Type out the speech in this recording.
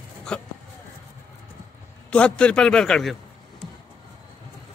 توں ہتھ تیرے پہلے ٻاہر کڈھ کے۔